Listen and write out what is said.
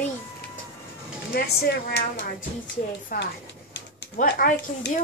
Messing around on GTA 5. What I can do.